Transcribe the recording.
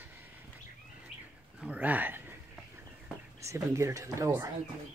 All right. Let's see if we can get her to the door.